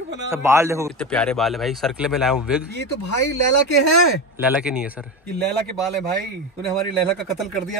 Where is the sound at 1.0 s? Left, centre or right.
Centre.